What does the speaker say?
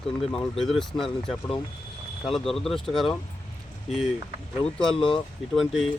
ఉంది, మమ్మల్ని బెదిరిస్తున్నారని చెప్పడం చాలా దురదృష్టకరం. ఈ ప్రభుత్వాల్లో ఇటువంటి